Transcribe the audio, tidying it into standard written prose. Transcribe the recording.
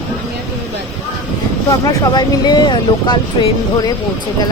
তো আমরা সবাই মিলে লোকাল ট্রেন ধরে পৌঁছে গেলাম।